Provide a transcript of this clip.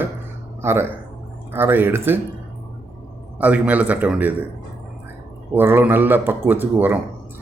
அரை எடுத்து அதுக்கு மேலே தட்ட வேண்டியது. ஓரளவு நல்ல பக்குவத்துக்கு வரும்.